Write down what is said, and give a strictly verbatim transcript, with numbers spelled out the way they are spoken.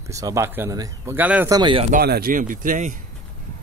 Pessoal bacana, né? Galera, tamo aí, ó. Dá uma olhadinha, bitrem.